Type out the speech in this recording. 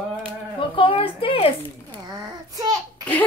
What color is this? Pink.